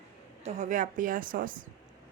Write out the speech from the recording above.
તો હવે આપણી આ સોસ.